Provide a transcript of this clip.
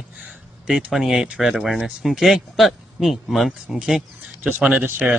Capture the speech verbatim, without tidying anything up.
Day twenty-eight, Tourette Awareness, okay? But me, month, okay? Just wanted to share.